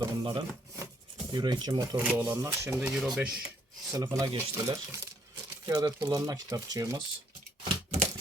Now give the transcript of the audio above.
Bunların Euro 2 motorlu olanlar. Şimdi Euro 5 sınıfına geçtiler. Bir adet kullanma kitapçığımız.